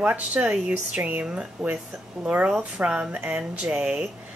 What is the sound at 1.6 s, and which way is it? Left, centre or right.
Speech, centre.